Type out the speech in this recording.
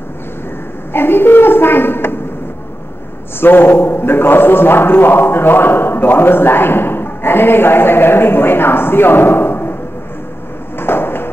Everything was fine. So, the curse was not true after all. Don was lying. Anyway guys, I gotta be going now. See y'all.